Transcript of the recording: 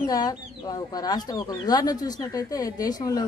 ఒక రాష్ట్ర ఒక ఉదాహరణ చూసినట్టయితే దేశంలో.